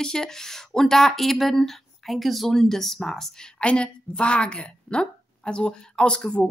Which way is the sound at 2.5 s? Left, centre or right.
Centre.